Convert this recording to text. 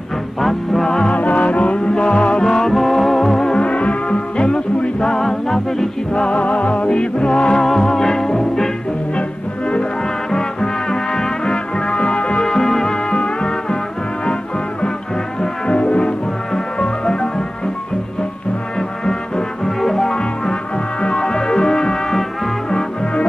Passa la ronda d'amore, nell'oscurità la felicità vivrà.